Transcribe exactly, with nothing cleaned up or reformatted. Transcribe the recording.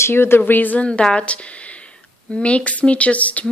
To you the reason that makes me just